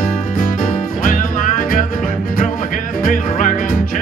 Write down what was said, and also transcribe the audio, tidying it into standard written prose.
Well, I got the blues, gonna get me a rocking chair.